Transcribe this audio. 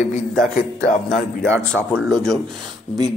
বিদ্যাক্ষেত্রে আপনার বিরাট সাফল্য যোগ।